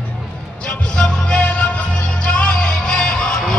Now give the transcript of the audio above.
जब सबके लब सिल जाएंगे।